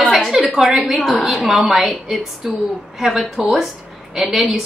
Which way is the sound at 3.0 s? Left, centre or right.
Centre.